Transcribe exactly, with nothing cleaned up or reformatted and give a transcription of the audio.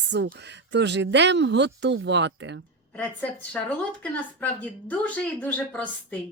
Тож ідемо готувати. Рецепт шарлотки насправді дуже і дуже простий.